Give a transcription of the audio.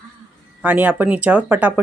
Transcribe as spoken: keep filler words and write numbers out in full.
आणि आपण हिच्यावर पटापट.